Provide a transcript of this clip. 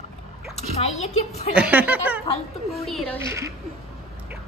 काय एक एक पडलं, काय फालतू गोडी आहे राव ही.